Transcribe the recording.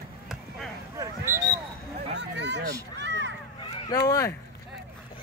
Not you, them. No way.